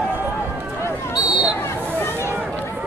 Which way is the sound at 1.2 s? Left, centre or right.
Centre.